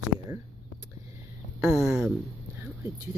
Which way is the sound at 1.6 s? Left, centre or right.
Centre.